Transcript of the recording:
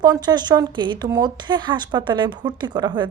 50 জনকে ইতিমধ্যে হাসপাতালে ভর্তি করা হয়েছে।